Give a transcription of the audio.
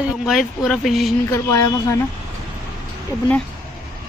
Guys पूरा finish नहीं कर पाया मैं खाना अपने।